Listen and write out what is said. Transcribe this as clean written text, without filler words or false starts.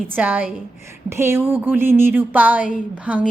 চায়, ঢেউগুলি নিরুপায় ভাঙে।